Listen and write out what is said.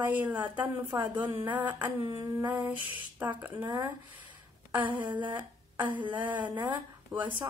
Lailatan fadonna annashtaqna ahlana wa.